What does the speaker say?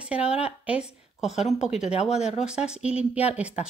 Hacer ahora es coger un poquito de agua de rosas y limpiar esta